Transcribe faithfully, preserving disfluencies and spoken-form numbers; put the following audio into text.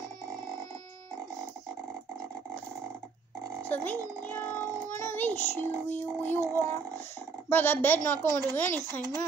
Bro, that bed not gonna do anything.